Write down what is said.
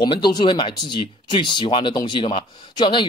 我们都是会买自己最喜欢的东西的嘛，就好像。